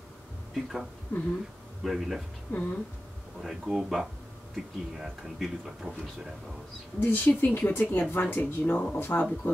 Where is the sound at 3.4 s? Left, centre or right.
Centre.